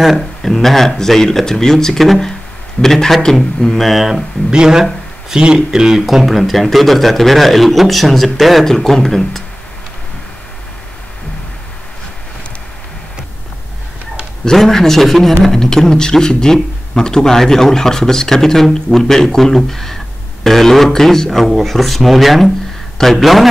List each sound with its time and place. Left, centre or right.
0.0 s a man's voice: centre
4.5 s speech: centre
6.0 s a man's voice: centre
14.4 s a man's voice: centre
22.9 s a man's voice: centre
23.2 s a man's voice: centre